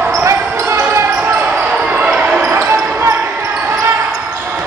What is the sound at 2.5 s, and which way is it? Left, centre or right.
Basketball bounce, right.